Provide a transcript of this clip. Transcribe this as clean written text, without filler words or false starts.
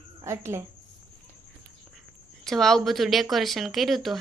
એટલે જો આવું બધું ડેકોરેશન કર્યું હતું.